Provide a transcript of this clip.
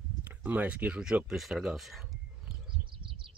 Майский жучок пристрогался.